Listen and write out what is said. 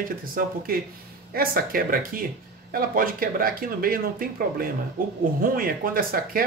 Atenção, porque essa quebra aqui, ela pode quebrar aqui no meio, não tem problema. O ruim é quando essa quebra